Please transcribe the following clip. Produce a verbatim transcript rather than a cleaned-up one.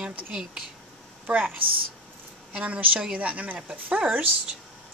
Ink Brass. And I'm going to show you that in a minute. But first,